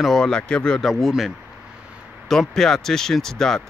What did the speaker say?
Or like every other woman. Don't pay attention to that.